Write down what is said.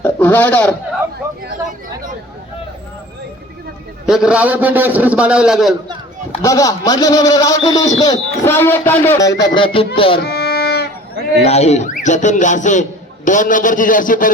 Rider एक Rawalpindi express म्हणावी लागेल. बघा, म्हटलं बरोबर, रावळपिंडी एक्सप्रेस साई तांडव. एकदा प्रत्युत्तर नाही. जतीन घासे, 2 नंबरची जर्सी.